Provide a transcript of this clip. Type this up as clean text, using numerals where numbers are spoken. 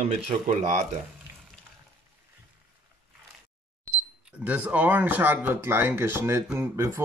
Mit Schokolade. Das Orangeat wird klein geschnitten, bevor